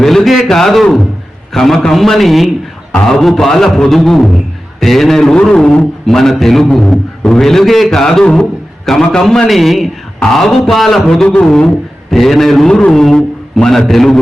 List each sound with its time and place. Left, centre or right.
0.0 s a man's voice: centre